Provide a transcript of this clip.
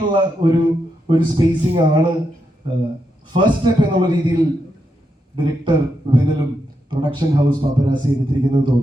ഒരു സ്പേസിംഗ് ആണ് first step എന്നുള്ള രീതിയിൽ ഡയറക്ടർ വിനലും production house paparazzi എടുത്തിരിക്കുന്നത് തോന്നുന്നു.